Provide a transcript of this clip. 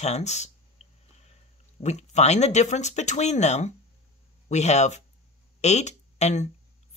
Tenths. We find the difference between them. We have 8 and